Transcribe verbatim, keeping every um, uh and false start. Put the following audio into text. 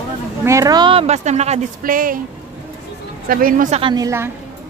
Meron, basta naka-display. Sabihin mo sa kanila.